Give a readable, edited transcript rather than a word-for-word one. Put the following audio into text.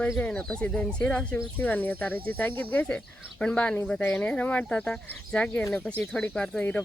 જાય ને પછી દઈને શિરાવશું. શિવાની અત્યારે જે જાગી જ ગઈ છે, પણ બાની બધા એને રમાડતા હતા જાગી અને પછી થોડીક વાર તો એ.